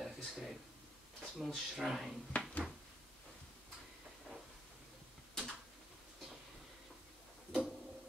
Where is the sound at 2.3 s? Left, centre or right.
Left.